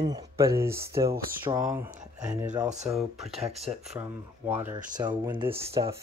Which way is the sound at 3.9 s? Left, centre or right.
Centre.